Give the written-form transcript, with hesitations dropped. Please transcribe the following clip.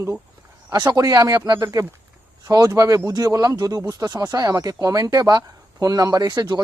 আশা করি আমি আপনাদেরকে সহজভাবে বুঝিয়ে বললাম। যদি বুঝতে সমস্যা হয় আমাকে কমেন্টে বা ফোন নাম্বারে এসে যোগাযোগ।